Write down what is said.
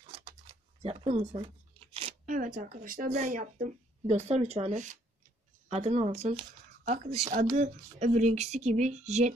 Yaptın mı sen? Evet arkadaşlar, ben yaptım. Göster uçağını. Adı ne olsun? Arkadaş, adı öbürünküsü gibi Jet.